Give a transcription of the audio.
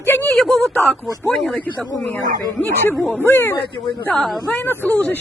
Они его вот так вот, понял, эти документы? Ничего. Вы, да, военнослужащий.